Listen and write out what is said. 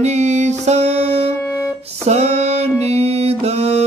Ni Sa Sa Ni Da.